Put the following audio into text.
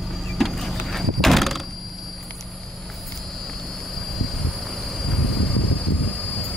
(no speech)